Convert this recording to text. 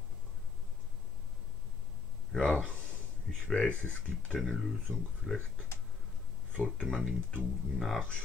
Ja, ich weiß, es gibt eine Lösung. Vielleicht sollte man im Duden nachschauen.